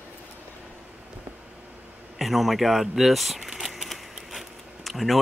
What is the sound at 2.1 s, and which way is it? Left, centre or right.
Speech, centre.